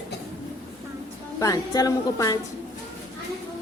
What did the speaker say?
5. ચાલો, મૂકો 5.